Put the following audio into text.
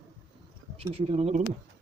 Şimdi şunun kenarlarında duralım mı?